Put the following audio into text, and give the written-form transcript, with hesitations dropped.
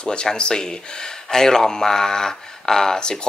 เวอร์ชัน4 ให้ROMมา